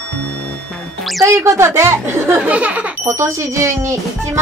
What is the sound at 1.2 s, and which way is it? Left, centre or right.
Speech, right.